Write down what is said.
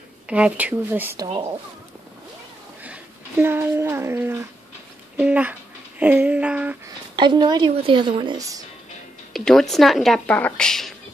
And I have two of this doll. La la la la la. I have no idea what the other one is. I know it's not in that box.